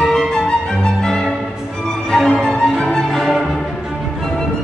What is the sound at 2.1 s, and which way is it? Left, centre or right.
Music, centre.